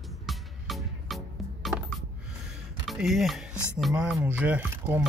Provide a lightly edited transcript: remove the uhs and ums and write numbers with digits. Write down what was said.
И снимаем уже.